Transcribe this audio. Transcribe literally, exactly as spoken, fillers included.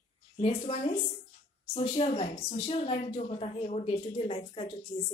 Next one is social right. Social right जो होता है वो day to day life का जो चीज़।